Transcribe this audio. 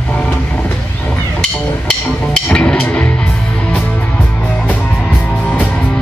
(no speech)